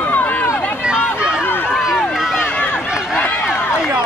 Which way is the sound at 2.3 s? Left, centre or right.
Left.